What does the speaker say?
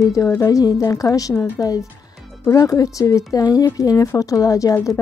Videoda yeniden karşınızdayız. Burak Özçivit'ten yepyeni fotolar geldi.